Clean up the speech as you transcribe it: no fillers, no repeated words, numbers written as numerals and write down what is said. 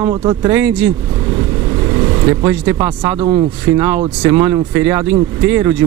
Mototrend. Depois de ter passado um final de semana, um feriado inteiro de